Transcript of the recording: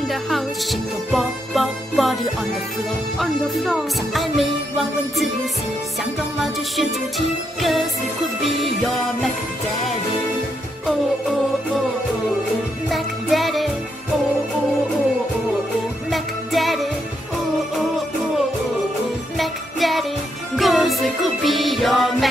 The house. Shake your body on the floor. On the floor. 想暧昧，玩文字游戏，想干嘛就选主题。 Girls, we could be your Mac Daddy. Oh oh oh oh oh. Mac Daddy. Oh oh oh oh oh. Mac Daddy. Oh oh oh oh oh. Mac Daddy. Girls, we could be your Mac.